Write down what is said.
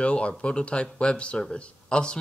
Show our prototype web service.